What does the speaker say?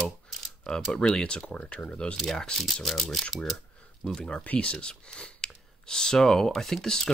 But really it's a corner turner. Those are the axes around which we're moving our pieces. So I think this is going